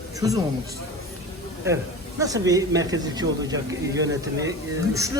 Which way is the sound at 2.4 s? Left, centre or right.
Centre.